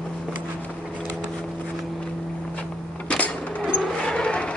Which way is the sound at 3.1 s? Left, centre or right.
Left.